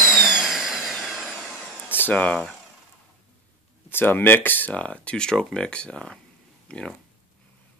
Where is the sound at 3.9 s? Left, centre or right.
Left.